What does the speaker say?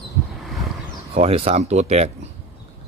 ขอให้สามตัวแตก